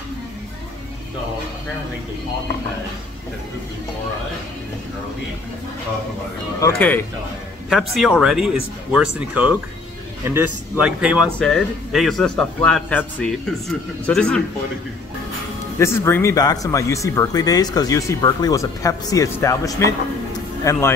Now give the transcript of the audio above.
So apparently they called because the group before us finished early. Okay, Pepsi already is worse than Coke. And this, like Paymon said, it is just a flat Pepsi. So this is bringing me back to my UC Berkeley days, because UC Berkeley was a Pepsi establishment, and